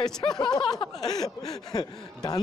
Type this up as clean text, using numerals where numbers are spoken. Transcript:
だ。